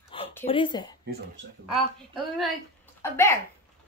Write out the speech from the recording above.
What is it? Here's one second. It looks like a bear.